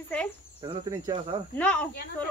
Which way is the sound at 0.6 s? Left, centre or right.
Right.